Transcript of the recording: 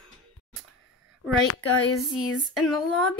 Right, guys, he's in the lobby.